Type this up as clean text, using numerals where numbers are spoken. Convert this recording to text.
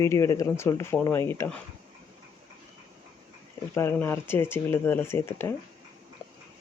Video எடுக்கிறேன்னு சொல்லிட்டு phone வாங்கிட்டான். இது பாருங்கள், நான் அரைச்சி வச்சு விழுது அதில் சேர்த்துட்டேன்.